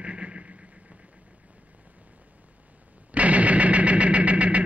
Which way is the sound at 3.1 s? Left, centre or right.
Right.